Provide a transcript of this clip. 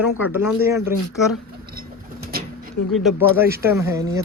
کڈھ لیندے آ ڈرنکر، کیونکہ ڈبہ تاں اس ٹائم ہے نہیں۔